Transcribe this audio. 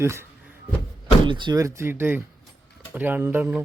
വിളിച്ചു വരുത്തിയിട്ട് രണ്ടെണ്ണം.